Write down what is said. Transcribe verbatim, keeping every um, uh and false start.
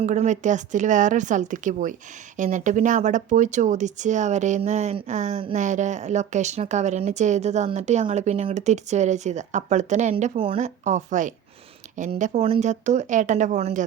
ഇങ്ങോട്ടും വ്യത്യാസത്തിൽ വേറൊരു സ്ഥലത്തേക്ക് പോയി. എന്നിട്ട് പിന്നെ അവിടെ പോയി ചോദിച്ച് അവരേന്ന് നേരെ ലൊക്കേഷനൊക്കെ അവർ തന്നെ ചെയ്ത് തന്നിട്ട് ഞങ്ങൾ പിന്നെ ഇങ്ങോട്ട് തിരിച്ച് വരികയാണ് ചെയ്തത്. അപ്പോഴത്തേന് എന്റെ ഫോണ് ഓഫായി. എന്റെ ഫോണും ചത്തു, ഏട്ടന്റെ ഫോണും ചത്തു.